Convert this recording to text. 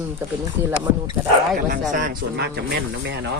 ก็เป็นจั่งซี้ละมนุษย์ก็ได้ กำลังสร้างส่วนมากจะแม่นนะแม่เนาะ